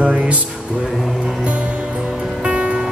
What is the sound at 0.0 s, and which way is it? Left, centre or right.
Music, right.